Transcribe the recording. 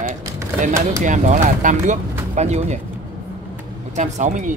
Đấy. Lên mã giúp cho em đó là tăm nước bao nhiêu nhỉ? 160.000.